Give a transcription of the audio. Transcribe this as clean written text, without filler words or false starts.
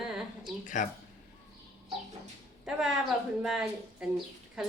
ครับ แต่ว่าเพิ่นว่าอันคัน